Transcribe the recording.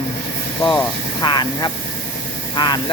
ก็ผ่านครับ ผ่าน